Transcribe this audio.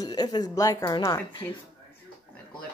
If it's black or not. It tastes like.